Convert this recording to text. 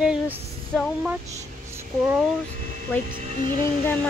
There's so much squirrels like eating them.